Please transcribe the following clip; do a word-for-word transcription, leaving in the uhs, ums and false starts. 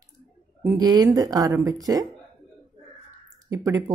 இங்கேருந்து ஆரம்பித்து இப்படி.